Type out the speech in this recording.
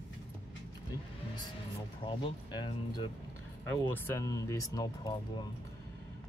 Okay, this is no problem, and I will send this no problem.